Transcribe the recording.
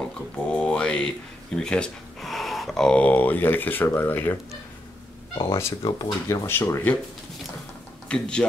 Good boy. Give me a kiss. Oh, you got a kiss for everybody right here. Oh, that's a good boy. Get on my shoulder. Yep. Good job.